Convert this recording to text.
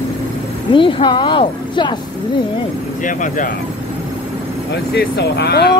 你好，吓死你！你今天放假啊？我谢手啊。